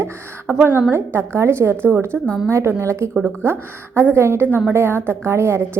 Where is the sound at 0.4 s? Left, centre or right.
Right.